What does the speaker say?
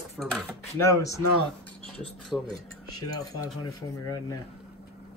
For me. No, it's not. It's just for me. Shit out 500 for me right now.